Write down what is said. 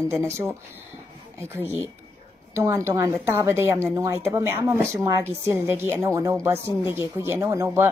ꯗꯅꯁꯨ ꯑꯩꯈꯣꯏꯒꯤ ꯇꯣꯉꯥꯟ ꯇꯣꯉꯥꯟꯕ ꯇꯥꯕꯗ ꯌꯥꯝꯅ ꯅꯨꯡꯉꯥꯏꯇꯕ ꯃꯌꯥꯝ ꯑꯃꯁꯨ ꯃꯥꯒꯤ ꯆꯤꯜꯗꯒꯤ ꯑꯅꯧ ꯑꯅꯧꯕ, ꯆꯤꯟꯗꯒꯤ ꯑꯩꯈꯣꯏꯒꯤ ꯑꯅꯧ ꯑꯅꯧꯕ꯫